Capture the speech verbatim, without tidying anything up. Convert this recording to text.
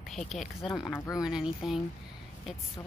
Pick it because I don't want to ruin anything. It's the